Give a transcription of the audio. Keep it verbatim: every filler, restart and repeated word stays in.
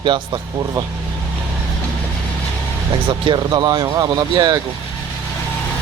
Piastach, kurwa. Jak zapierdalają, a bo na biegu.